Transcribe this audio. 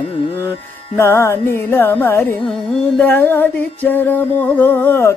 நான் நிலமறிந்த அதிச்சரமோ.